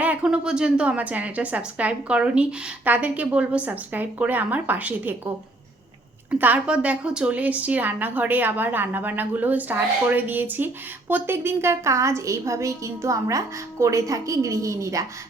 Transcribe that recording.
এখনও পর্যন্ত আমার চ্যানেলটা সাবস্ক্রাইব করনি তাদেরকে বলবো সাবস্ক্রাইব করে আমার পাশে থেকো। তারপর দেখো চলে এসেছি রান্নাঘরে, আবার রান্নাবান্নাগুলো স্টার্ট করে দিয়েছি। প্রত্যেক দিনকার কাজ এইভাবেই কিন্তু আমরা করে থাকি গৃহিণীরা।